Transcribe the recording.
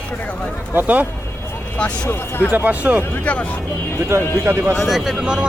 কত? 500। দুইটা 500? দুইটা 500। দুইটা দি 500। একটা একটু নরমাল।